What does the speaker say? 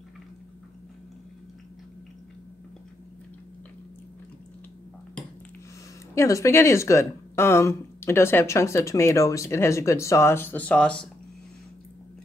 Yeah, the spaghetti is good. It does have chunks of tomatoes. It has a good sauce. The sauce